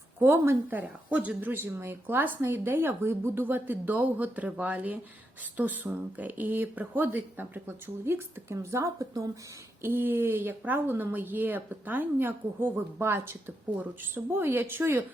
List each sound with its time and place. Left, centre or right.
0.2 s a woman's voice: right
8.5 s a woman's voice: right
9.8 s a woman's voice: right